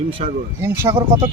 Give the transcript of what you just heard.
হিমসাগর। হিমসাগর কত?